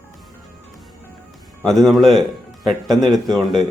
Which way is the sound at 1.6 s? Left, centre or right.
Centre.